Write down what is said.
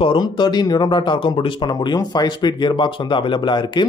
பவரும் 13 Newton டார்க்கும் produce பண்ண முடியும். 5 speed gear box வந்து அவைலபிளா இருக்கு.